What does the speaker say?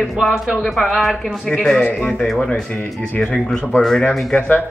Buah, os tengo que pagar, que no sé qué, que no sé cuánto. Dice, bueno, y si eso incluso por venir a mi casa.